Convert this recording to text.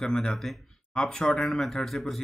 करना चाहते, आप short hand method से प्रोसीजर।